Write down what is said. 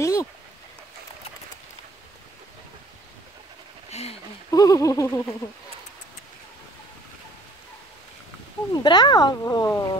Lì. Bravo!